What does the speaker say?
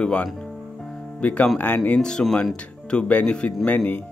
Everyone. Become an instrument to benefit many.